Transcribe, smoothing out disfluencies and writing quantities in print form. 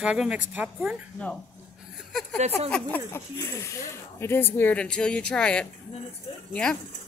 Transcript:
Chicago mixed popcorn? No. That sounds weird. Cheese and caramel. It is weird until you try it. And then it's good? Yep.